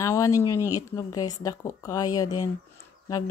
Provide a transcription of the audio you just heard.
Awa ninyo ning itlog, guys, dako kaayo din.